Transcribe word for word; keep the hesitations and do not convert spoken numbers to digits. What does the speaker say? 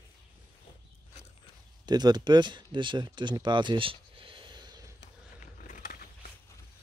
Dit wordt de put, deze tussen de paaltjes.